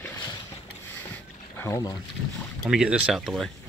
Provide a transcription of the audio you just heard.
Hold on. Let me get this out the way.